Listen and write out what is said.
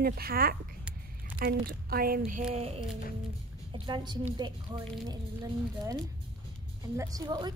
In a pack, and I am here in Advancing Bitcoin in London, and let's see what we